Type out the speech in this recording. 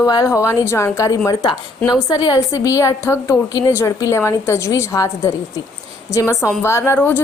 સંડોવાયેલ હોવાની જાણકારી મળતા નવસારી એલસીબીએ આ ઠગ ટોળકીને ઝડપી લેવાની તજવીજ હાથ ધરી હતી, જેમાં સોમવારના રોજ.